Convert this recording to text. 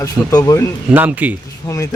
ছোট বোন। নাম কি? সমিতা।